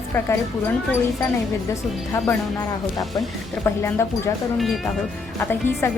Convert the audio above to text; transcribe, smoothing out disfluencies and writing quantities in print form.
प्रकारे पुरणपोळीचा नैवेद्यसुद्धा बनवणार आहोत आपण. तर पहिल्यांदा पूजा करून घेत आहोत. आता ही सगळ्या.